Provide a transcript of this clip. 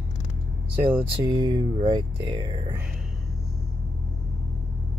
Sailor 2 right there.